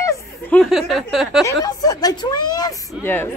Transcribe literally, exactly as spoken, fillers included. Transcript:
And also, they twins? Yes.